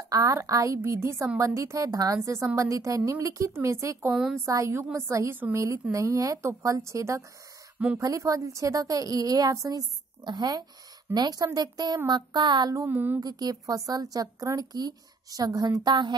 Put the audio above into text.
RI विधि संबंधित है, धान से संबंधित है। निम्नलिखित में से कौन सा युग्म सही सुमेलित नहीं है? तो फल छेदक, मूंगफली फल छेदक है, ए ऑप्शन है। नेक्स्ट हम देखते हैं मक्का, आलू, मूंग के फसल चक्रण की सघनता है।